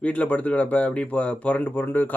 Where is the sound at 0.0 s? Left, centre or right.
Centre.